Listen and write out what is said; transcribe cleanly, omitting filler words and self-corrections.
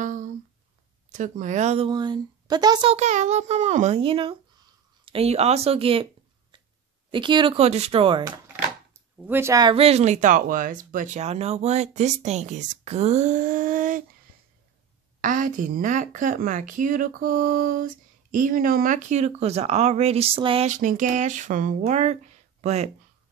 Took my other one. But that's okay. I love my mama, you know. And you also get the cuticle destroyer, which I originally thought was. But y'all know what? This thing is good. I did not cut my cuticles, even though my cuticles are already slashed and gashed from work. But